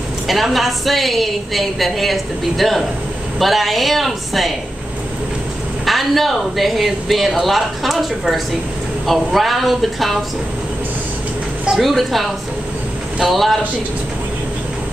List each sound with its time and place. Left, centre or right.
0.3 s speech: centre
5.9 s speech: centre
11.8 s speech: centre